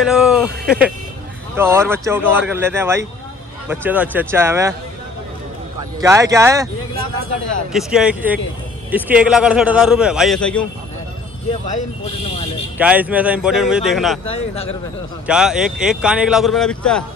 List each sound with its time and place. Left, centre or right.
0.0 s speech: centre
5.8 s speech: centre
7.7 s a man's voice: centre
12.7 s a man's voice: centre
14.3 s a man's voice: centre
15.2 s a man's voice: centre